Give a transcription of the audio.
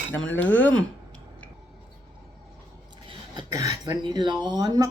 เดี๋ยวมันลืม อากาศวันนี้ร้อน